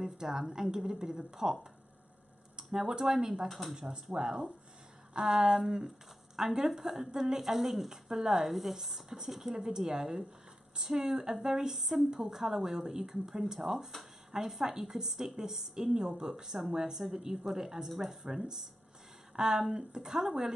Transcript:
We've done and give it a bit of a pop. Now, what do I mean by contrast? Well, I'm going to put a link below this particular video to a very simple colour wheel that you can print off. And in fact, you could stick this in your book somewhere so that you've got it as a reference. The colour wheel